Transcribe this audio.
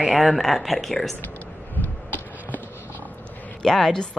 I am at Pedicure's. Yeah, I just